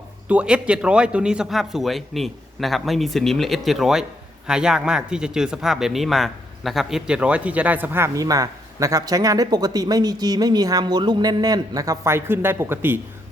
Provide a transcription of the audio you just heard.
ตัว S700 ตัวนี้สภาพสวยนี่นะครับไม่มีสนิมเลย S700 หายากมากที่จะเจอสภาพแบบนี้มานะครับ S700 ที่จะได้สภาพนี้มานะครับใช้งานได้ปกติไม่มี G ไม่มี hum volume แน่นๆนะครับไฟขึ้นได้ปกติ